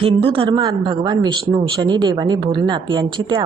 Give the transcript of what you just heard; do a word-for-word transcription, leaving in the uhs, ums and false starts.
हिंदू धर्मात भगवान विष्णू, शनिदेव आणि भोलेनाथ यांचे ते.